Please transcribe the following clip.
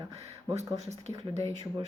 Бог сказал, что с таких людей еще больше.